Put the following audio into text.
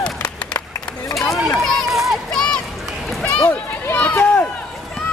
Goal.